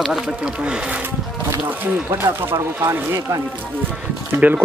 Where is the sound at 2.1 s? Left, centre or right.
Right.